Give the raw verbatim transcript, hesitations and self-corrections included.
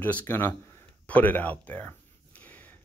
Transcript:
Just gonna put it out there.